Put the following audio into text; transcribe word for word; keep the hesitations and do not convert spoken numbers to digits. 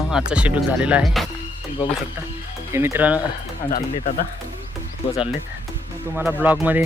आजचा शेड्यूल झालेला आहे, तुम्ही बघू शकता. हे मित्र चाललेत आता, हो चाललेत. तुम्हाला ब्लॉगमध्ये.